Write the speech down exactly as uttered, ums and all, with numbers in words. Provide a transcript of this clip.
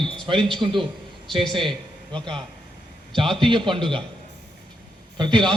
స్మరించుకుంటూ చేసే ఒక జాతీయ పండుగ. ప్రతి రాష్ట్ర.